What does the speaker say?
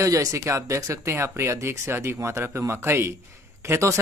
जैसे कि आप देख सकते हैं यहाँ पर अधिक से अधिक मात्रा पे मकई खेतों से।